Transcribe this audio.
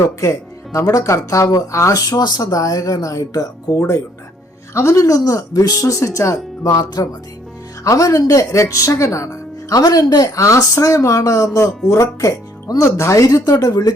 ഒക്കെ നമ്മുടെ കർത്താവ് ആശ്വാസദായകനായിട്ട് കൂടെയുണ്ട്. അവനിലൊന്ന് വിശ്വസിച്ചാൽ മാത്രം മതി. അവൻ എന്റെ രക്ഷകനാണ്, അവൻ എന്റെ ആശ്രയമാണ് എന്ന് ഉറക്കെ ഒന്ന് ധൈര്യത്തോടെ.